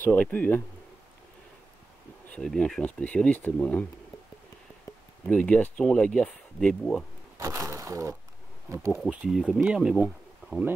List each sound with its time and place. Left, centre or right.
0.0 s speech: left
2.3 s speech: centre
5.2 s speech: centre
7.3 s speech: right
9.1 s speech: centre